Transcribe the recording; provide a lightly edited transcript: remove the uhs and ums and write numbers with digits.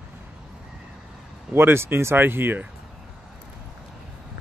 What is inside here?